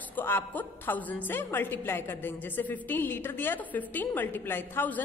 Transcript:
उसको आपको 1000 से मल्टीप्लाई कर देंगे। जैसे 15 लीटर दिया है तो 15 मल्टीप्लाई 1000।